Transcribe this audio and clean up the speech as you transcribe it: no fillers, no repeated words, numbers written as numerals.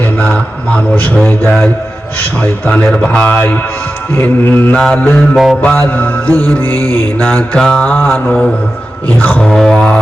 না, মানুষ হয়ে যায় শয়তানের ভাই। ইন্নাল মুবাযযিরিনা কানু ইখওয়ানা।